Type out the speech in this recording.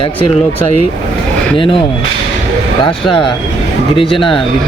యాక్సిర్ లోక్సాయి. నేను రాష్ట్ర గిరిజన